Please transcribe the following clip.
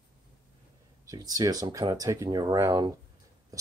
So you can see as I'm kind of taking you around, the